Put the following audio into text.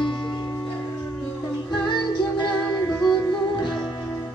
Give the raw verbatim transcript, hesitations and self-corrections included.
Hitam panjang rambutmu.